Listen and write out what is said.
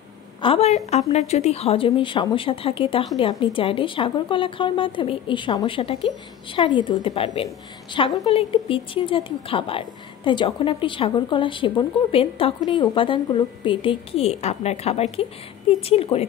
আবার আপনার যদি হজমের সমস্যা থাকে তাহলে আপনি চাইলে সাগরকলা খাওয়ার মাধ্যমে এই সমস্যাটাকে সারিয়ে তুলতে পারবেন। সাগরকলা একটি পিচ্ছিল জাতীয় খাবার, তাই যখন আপনি সাগরকলা সেবন করবেন তখন এই উপাদানগুলো পেটে গিয়ে আপনার খাবারকে পিচ্ছিল করে।